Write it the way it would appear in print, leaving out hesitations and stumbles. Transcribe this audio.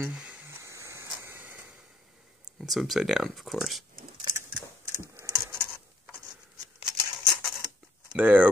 It's upside down, of course. There.